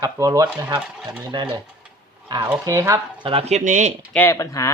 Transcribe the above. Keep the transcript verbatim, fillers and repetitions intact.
กับตัวรถนะครับ แบบนี้ได้เลย อ่าโอเคครับสำหรับคลิปนี้แก้ปัญหา